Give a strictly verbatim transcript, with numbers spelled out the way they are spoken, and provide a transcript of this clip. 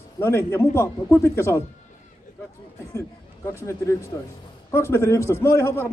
No niin, ja Muba, kuinka pitkä sä oot? Kaksi metriä yksitoista. kaksi metriä yksitoista. Mä oon ihan varma.